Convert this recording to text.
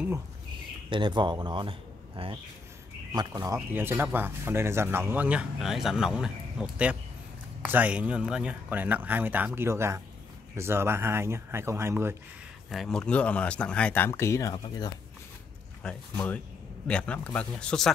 Đây là vỏ của nó này. Đấy. Mặt của nó thì em sẽ lắp vào. Còn đây là dàn nóng các bác nhá. Đấy, dàn nóng này, một tép dày luôn các bác nhá. Con này nặng 28 kg, R32 nhá, 2020. Đấy, một ngựa mà nặng 28 kg là các bác biết rồi. Đấy, mới đẹp lắm các bác nhá, xuất sắc.